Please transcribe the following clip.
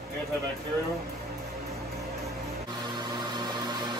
Antibacterial.